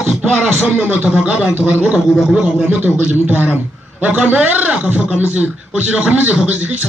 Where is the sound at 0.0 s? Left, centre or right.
Centre.